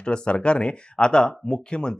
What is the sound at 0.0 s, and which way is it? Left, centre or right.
Speech, centre.